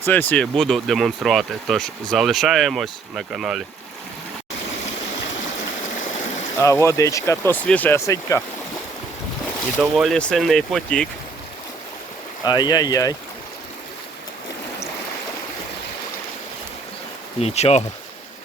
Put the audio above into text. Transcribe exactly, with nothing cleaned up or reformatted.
Процесі буду демонструвати, тож залишаємось на каналі. А водичка то свіжесенька. І доволі сильний потік. Ай-яй-яй. Нічого.